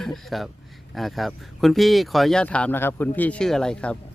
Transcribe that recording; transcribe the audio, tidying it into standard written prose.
ครับ ครับ คุณพี่ขออนุญาตถามนะครับ คุณพี่ชื่ออะไรครับ